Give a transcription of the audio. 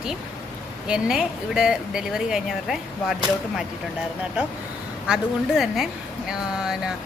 എന്നെ ഇവിടെ ഡെലിവറി കഴിഞ്ഞവരുടെ വാർഡിലോട്ട് മാറ്റിയിട്ടുണ്ടായിരുന്നു കേട്ടോ. അതുകൊണ്ട് തന്നെ.